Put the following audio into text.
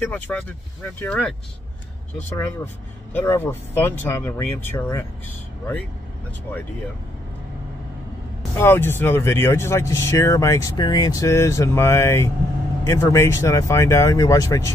Kid wants to ride the Ram TRX. So let's let her have her fun time the Ram TRX, right? That's my idea. Oh, just another video. I just like to share my experiences and my information that I find out. You may watch my